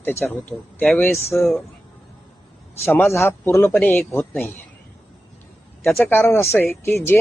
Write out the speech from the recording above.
अत्याचार होतो त्यावेळेस समाज हा पूर्णपणे एक होत नाही. त्याचं कारण असं आहे की जे